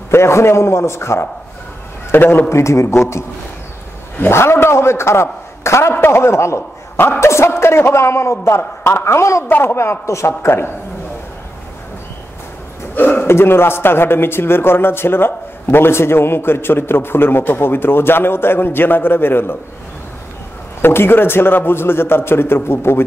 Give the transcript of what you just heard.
তো এখন এমন মানুষ খারাপ। এটা হলো পৃথিবীর গতি। ভালোটা হবে খারাপ, খারাপটা হবে ভালো। আত্মসাৎকারী হবে আমানতদার, আর আমানতদার হবে আত্মসাৎকারী। এই জন্য রাস্তাঘাটে মিছিল বের করে না ছেলেরা, বলেছে যে অমুকের চরিত্র ফুলের মতো পবিত্র। ও জানে, ও তো এখন জেনা করে বের হলো। ও কি করে ছেলেরা বুঝলো যে তার চরিত্র পবিত্র?